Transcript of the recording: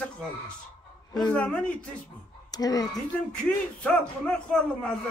Kalmış. O zaman yetişmiyor. Evet. Bizim köy Salkım'a kalmazdı.